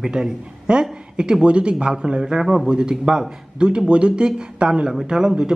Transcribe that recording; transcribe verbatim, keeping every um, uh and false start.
Battery. হ্যাঁ, একটি বৈদ্যুতিক বাল্ব নিলাম, এটা আপনার বৈদ্যুতিক বাল্ব। দুইটি বৈদ্যুতিক তার নিলাম, এটা হলাম দুইটি।